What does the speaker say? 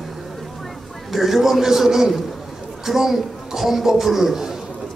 근데 일본에서는 그런 헌법을.